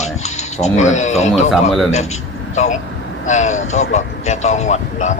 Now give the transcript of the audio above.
สองมื้อ สองมื้อ สามมื้อแล้วนี่ โทรบอกแต่ต่องวดเหรอ